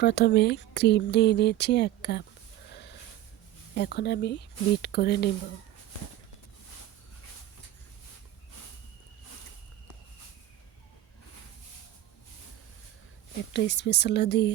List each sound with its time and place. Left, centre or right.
0.0 s speech: centre
3.8 s speech: centre
13.5 s speech: centre